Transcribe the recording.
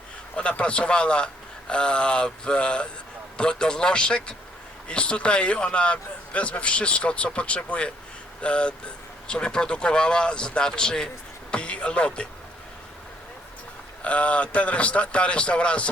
Ona pracowała do Włoszech i tutaj ona wezmie wszystko, co potrzebuje, co wyprodukowała, znaczy te lody. Ta restauracja.